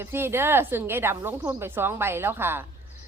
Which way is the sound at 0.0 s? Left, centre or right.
Centre.